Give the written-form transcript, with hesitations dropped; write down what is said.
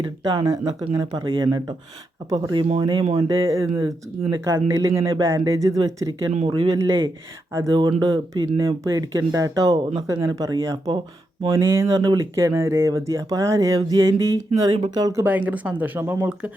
ഇരുട്ടാണ് എന്നൊക്കെ ഇങ്ങനെ പറയുകയാണ് കേട്ടോ. അപ്പോൾ പറയും, മോനെ, മോന്റെ ഇങ്ങനെ കണ്ണിലിങ്ങനെ ബാൻഡേജ് ചെയ്ത് വെച്ചിരിക്കുകയാണ്, മുറിവല്ലേ, അതുകൊണ്ട് പിന്നെ പേടിക്കണ്ട കേട്ടോ എന്നൊക്കെ ഇങ്ങനെ പറയുക. അപ്പോൾ മോനെ എന്ന് പറഞ്ഞ് വിളിക്കുകയാണ് രേവതി. അപ്പോൾ ആ രേവതി ആൻറ്റി എന്ന് പറയുമ്പോഴേക്കും അവൾക്ക് ഭയങ്കര സന്തോഷം. അപ്പോൾ മോൾക്ക്.